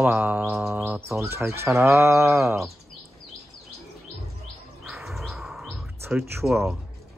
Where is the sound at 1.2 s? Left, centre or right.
Right.